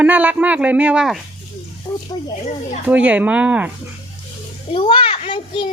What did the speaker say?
มันน่ารักมากเลยแม่ว่า โอ้ตัวใหญ่มากเลย ตัวใหญ่มาก หรือว่ามันกิน